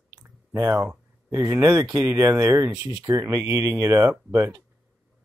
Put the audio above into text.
Now, there's another kitty down there, and she's currently eating it up, but